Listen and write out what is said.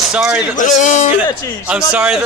Sorry that this isn't gonna, I'm sorry that.